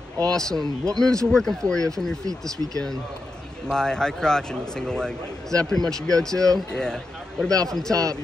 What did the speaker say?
Awesome. What moves were working for you from your feet this weekend? My high crotch and single leg. Is that pretty much your go-to? Yeah. What about from top?